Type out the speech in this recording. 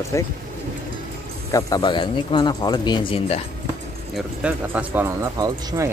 Ko'rsak, katta bagajnik mana holi benzinda yuribdi, zapas balonlar holi tushmagan.